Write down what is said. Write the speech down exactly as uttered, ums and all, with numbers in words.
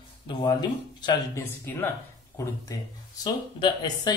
The volume charge ಡೆನ್ಸಿಟಿನ ಕೊಡುತ್ತೆ. So the S I.